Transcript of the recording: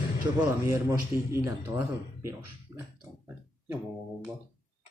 Csak valamiért most így nem tudom, hát piros. Nem tudom, hát nyomom a gombot.